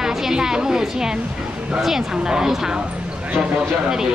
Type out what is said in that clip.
那现在目前现场的人潮，这里。